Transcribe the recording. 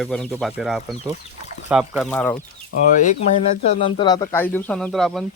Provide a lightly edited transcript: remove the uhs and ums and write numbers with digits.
परंतु पातेरा आपण तो साफ करणार आहोत. एक महिन्याच्या नंतर, आता काही दिवसानंतर आपण.